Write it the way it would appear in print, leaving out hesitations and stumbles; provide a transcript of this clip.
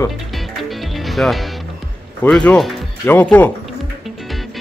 자, 보여줘. 영업부.